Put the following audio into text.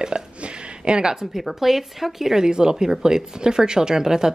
And I got some paper plates. How cute are these little paper plates? They're for children, but I thought